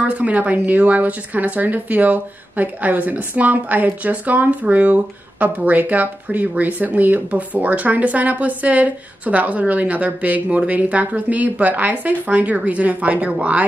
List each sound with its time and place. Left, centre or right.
0.0 s speech: right